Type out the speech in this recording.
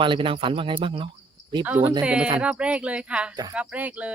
มาเลยพี่นางฝันว่าไงบ้างเนาะรีบด่วนเลยเดี๋ยวไม่ทัน รอบแรกเลยค่ะ จ้ะ รอบแรกเลย